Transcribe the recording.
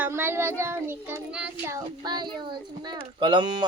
अंमलबजावणी करण्याच्या उपाययोजना. कलम.